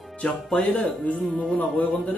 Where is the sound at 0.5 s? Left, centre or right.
Left.